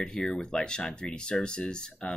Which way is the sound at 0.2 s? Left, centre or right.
Centre.